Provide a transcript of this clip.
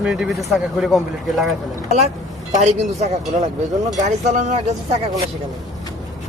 মিনিটের ভিতরে চাকা খুলে কমপ্লিট করে লাগাই ফেলে। তারই কিন্তু চাকা খোলা লাগবে, এই জন্য গাড়ি চালানোর আগে চাকা খোলা শেখা লাগবে।